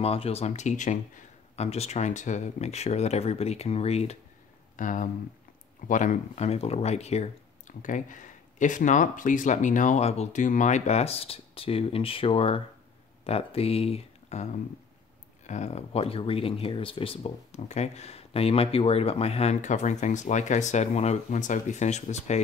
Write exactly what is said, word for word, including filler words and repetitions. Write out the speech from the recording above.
Modules I'm teaching, I'm just trying to make sure that everybody can read um, what I'm, I'm able to write here, okay? If not, please let me know. I will do my best to ensure that the um, uh, what you're reading here is visible, okay? Now you might be worried about my hand covering things. Like I said, when I, once I would be finished with this page,